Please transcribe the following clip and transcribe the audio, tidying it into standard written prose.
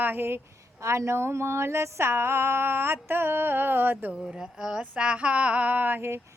आहे, अनमोल सात दोर असा आहे.